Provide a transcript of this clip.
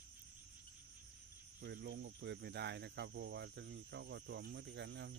เปิดลงก็เปิดไม่ได้นะครับ เพราะว่าตอนนี้เขาก็ท่วมเหมือนกันครับ